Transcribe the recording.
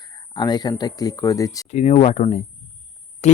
আমি এখানটায় ক্লিক করে দিচ্ছি কন্টিনিউ বাটনে।